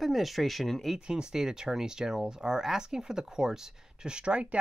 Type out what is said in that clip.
Administration and 18 state attorneys general are asking for the courts to strike